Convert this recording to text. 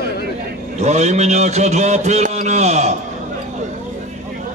Dva imenjaka, dva Pirana.